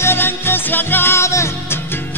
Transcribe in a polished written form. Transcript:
Quieren que se acabe.